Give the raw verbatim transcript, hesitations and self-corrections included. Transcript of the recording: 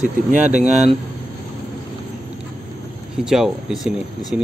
Positifnya dengan hijau di sini. Di sini.